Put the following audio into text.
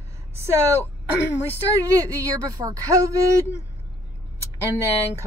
So we started it the year before COVID, and then